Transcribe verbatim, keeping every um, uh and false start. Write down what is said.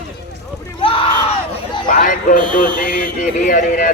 Point goes to C V C B அணியினர்.